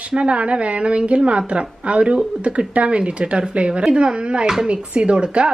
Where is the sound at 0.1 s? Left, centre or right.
Right.